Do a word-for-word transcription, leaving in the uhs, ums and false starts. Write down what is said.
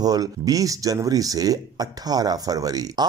बीस जनवरी से अठारह फरवरी।